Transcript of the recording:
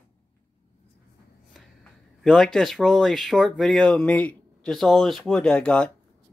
If you like this really short video of me, just all this wood I got.